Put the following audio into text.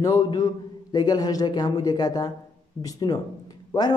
9 2 لەگەڵ 18 کە هەمووی دەکاتە 29.